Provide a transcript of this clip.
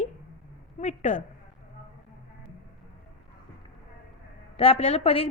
Metre. तर आपल्याला परिघ.